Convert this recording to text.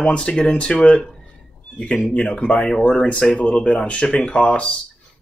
Wants to get into it, you can, you know, combine your order and save a little bit on shipping costs.